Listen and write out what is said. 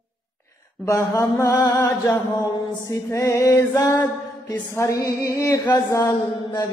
به همه جهان ستیزد پسری غزل.